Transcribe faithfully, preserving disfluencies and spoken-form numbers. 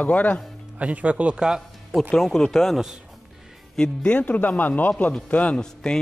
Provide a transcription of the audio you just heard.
Agora a gente vai colocar o tronco do Thanos e dentro da manopla do Thanos tem